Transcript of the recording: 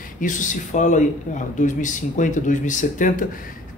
Isso se fala em 2050, 2070.